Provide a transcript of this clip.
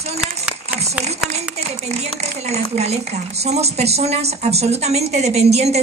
Personas absolutamente dependientes de la naturaleza. Somos personas absolutamente dependientes.